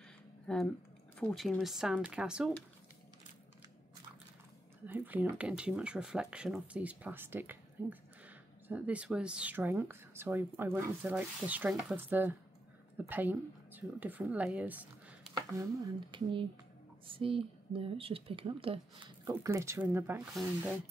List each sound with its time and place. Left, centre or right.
0.5 s speech: centre
4.8 s a woman's voice: centre